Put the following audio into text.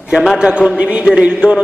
Chiamata a condividere il dono.